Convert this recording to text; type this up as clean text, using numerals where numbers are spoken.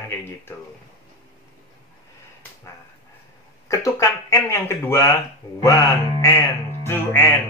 Kayak gitu. Nah, ketukan N yang kedua, 1 and 2 and.